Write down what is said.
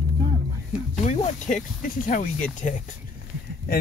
Do we want ticks? This is how we get ticks.